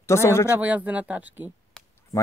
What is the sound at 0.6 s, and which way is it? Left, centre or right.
Speech, centre.